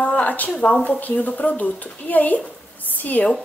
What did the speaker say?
ativar um pouquinho do produto. E aí, se eu